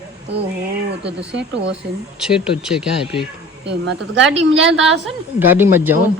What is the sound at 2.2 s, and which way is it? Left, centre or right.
Speech, centre.